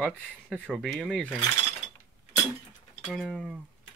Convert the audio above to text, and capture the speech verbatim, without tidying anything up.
But this will be amazing. Oh no.